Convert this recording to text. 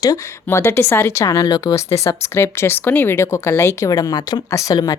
మొదటిసారి ఛానల్లోకి వస్తే సబ్స్క్రైబ్ చేసుకొని వీడియోకి ఒక లైక్ ఇవ్వడం మాత్రం అస్సలు.